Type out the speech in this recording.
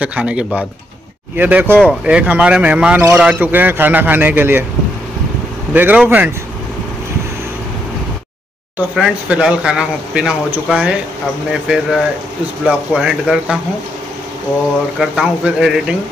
खाने के बाद। ये देखो एक हमारे मेहमान और आ चुके हैं खाना खाने के लिए, देख रहे हो फ्रेंड्स। तो फ्रेंड्स फ़िलहाल खाना पीना हो चुका है। अब मैं फिर इस ब्लॉग को एंड करता हूँ और करता हूँ फिर एडिटिंग।